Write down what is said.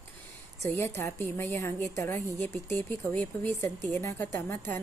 Seyyathāpi mayhaṃ etarahi. Yepi te bhikkhave bhavissanti anāgatamaddhānaṃ